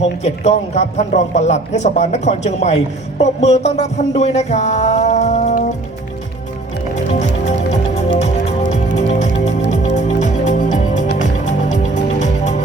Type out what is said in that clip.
พงษ์เกียรติก้องครับท่านรองปลัดเทศบาลนครเชียงใหม่ปรบมือต้อนรับท่านด้วยนะครับ